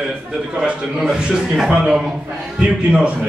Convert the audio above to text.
Dedykować ten numer wszystkim fanom piłki nożnej.